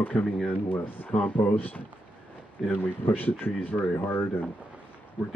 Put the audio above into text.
Coming in with compost, and we push the trees very hard, and we're